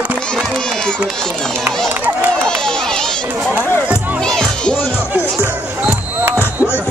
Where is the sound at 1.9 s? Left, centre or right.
Right.